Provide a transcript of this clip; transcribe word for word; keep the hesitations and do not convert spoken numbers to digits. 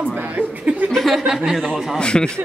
I've been here the whole time.